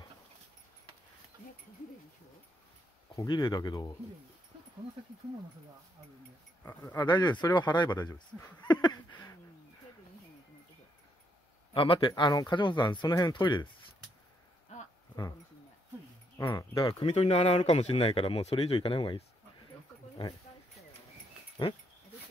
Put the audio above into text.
ね、小綺麗でしょ。小綺麗だけど。ちょっとこの先雲の巣があるんで。あ、大丈夫です。それは払えば大丈夫です。あ、待って、梶本さん、その辺トイレです。あ、うん。うん。だから、汲み取りの穴あるかもしれないから、もうそれ以上行かない方がいいです。はい。うん。